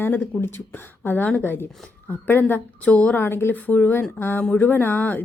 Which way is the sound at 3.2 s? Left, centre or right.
Left.